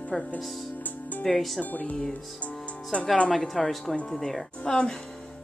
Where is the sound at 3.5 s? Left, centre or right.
Centre.